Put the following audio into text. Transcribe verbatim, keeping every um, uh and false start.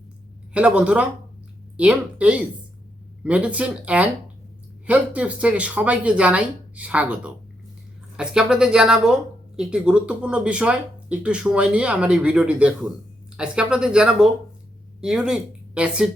Hello বন্ধুরা, M H medicine and health tips থেকে সবাইকে জানাই স্বাগত। আজকে আপনাদের জানাবো একটি গুরুত্বপূর্ণ বিষয়, একটু সময় নিয়ে আমার এই ভিডিওটি দেখুন। আজকে আপনাদের জানাবো ইউরিক অ্যাসিড।